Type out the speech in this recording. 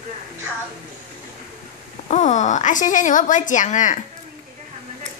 长笛。哦，啊，萱萱，你会不会讲啊？